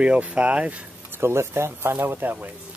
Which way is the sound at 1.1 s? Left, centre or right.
Right.